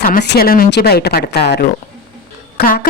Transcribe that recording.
సమస్యల నుంచి బయటపడతారు. కాక.